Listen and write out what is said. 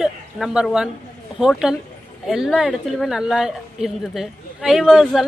Number 1 hotel எல்லா இடத்துலையுமே நல்லா இருந்தது. டிரைவர்ஸ்.